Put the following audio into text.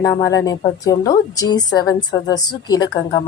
పరిణామాల నేపథ్యంలో G7 సదస్సు కీలకంగా.